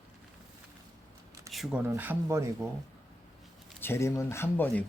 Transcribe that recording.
휴거는 한 번이고 재림은 한 번이고.